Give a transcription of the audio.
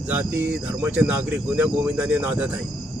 जाती धर्माचे नागरिक गुन्ह्या गोविंदाने नांदत आहे.